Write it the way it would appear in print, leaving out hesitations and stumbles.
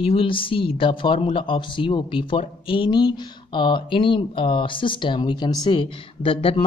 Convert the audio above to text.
You will see the formula of COP for any system. We can say that that.